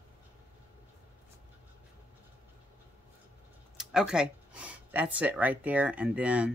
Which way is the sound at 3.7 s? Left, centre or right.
Centre.